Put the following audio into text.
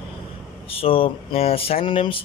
So synonyms.